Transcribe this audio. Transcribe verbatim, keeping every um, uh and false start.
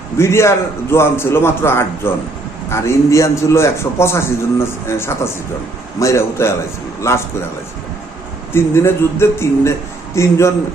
BDR জোয়ান ছিল মাত্র আটজন, আর ইন্ডিয়ান ছিল একশো পঁচাশি জন না সাতাশি জন। মাইরা উতায় হালাইছিল, লাশ করে হালাইছিল। তিন দিনের যুদ্ধে তিন তিনজন।